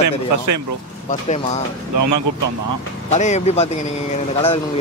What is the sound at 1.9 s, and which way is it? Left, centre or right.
Speech, right.